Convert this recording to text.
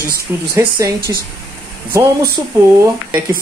Estudos recentes, vamos supor que